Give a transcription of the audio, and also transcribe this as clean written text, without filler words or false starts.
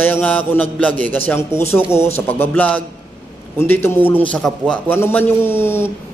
Kaya nga ako nag-vlog eh, kasi ang puso ko sa pagbablog, kundi tumulong sa kapwa. Kung ano man yung